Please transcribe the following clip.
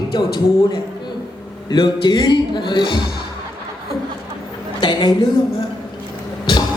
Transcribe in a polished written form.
เจ้าชู้เนี่ย เรื่องจริง แต่ในเรื่องฮะ